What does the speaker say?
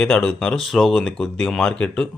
అయితే అడుగుతున్నారు. స్లోగా ఉంది కొద్దిగా మార్కెట్.